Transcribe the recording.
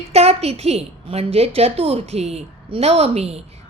तिथी म्हणजे चतुर्थी, नवमी.